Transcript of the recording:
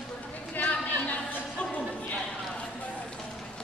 Good job, Nate. Yeah.